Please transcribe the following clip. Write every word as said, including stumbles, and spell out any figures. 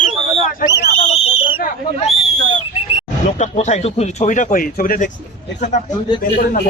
লোকটা কোথায় একটু খুঁজে- ছবিটা কই? ছবিটা দেখছি, দেখছেন না আপনি? বের করেন না।